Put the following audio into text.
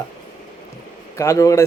ಕಾಡೊಳಗಡೆ.